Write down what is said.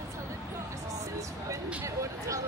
Taget lidt på, altså since when er 38.